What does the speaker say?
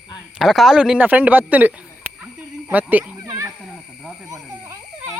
ಅಲ್ಲ ಕಾಲು ನಿನ್ನ ಫ್ರೆಂಡ್ ಬತ್ತನು ಮತ್ತೆ.